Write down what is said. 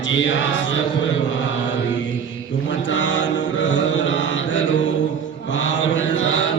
आस पुरवावी. तुमचा अनुग्रह लाधलो, पावन.